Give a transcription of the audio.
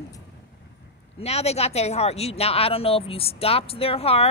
Now they got their heart. Now I don't know if you stopped their heart.